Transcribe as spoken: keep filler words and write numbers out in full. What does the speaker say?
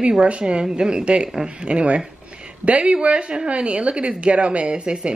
Be rushing them. They uh, anyway. They be rushing, honey. And look at this ghetto mess they sent.